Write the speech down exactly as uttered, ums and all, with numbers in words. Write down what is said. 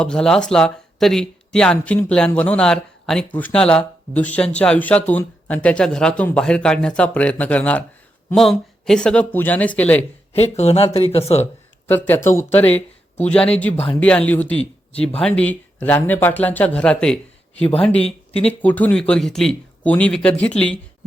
झाला असला तरी ती आणखीन प्लॅन बनवणार आणि कृष्णाला दुष्यंतच्या आयुष्यातून आणि त्याच्या घरातून बाहेर काढण्याचा प्रयत्न करणार. मग हे सगळं पूजानेच केलंय हे कळणार तरी कसं? तर त्याचं उत्तर आहे, पूजाने जी भांडी आणली होती, जी भांडी रांगणे पाटलांच्या घरात आहे, ही भांडी तिने कुठून विकत घेतली, कोणी विकत घेतली?